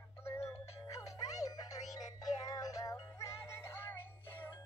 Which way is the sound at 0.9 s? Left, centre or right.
Left.